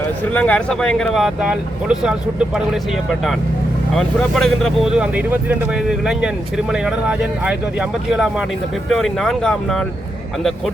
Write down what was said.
ஸ்ரீலங்கா அரச பயங்கரவாதத்தால் போலீசால் சுட்டு படுகொலை செய்யப்பட்டான். அவன் சுடப்படுகின்ற போது அந்த 22 வயது இளைஞன் திருமலை நடராஜன் 1957ஆம் ஆண்டு இந்த பிப்ரவரி 4ஆம் நாள் அந்த